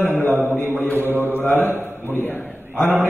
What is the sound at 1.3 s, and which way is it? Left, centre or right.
A man's voice, left.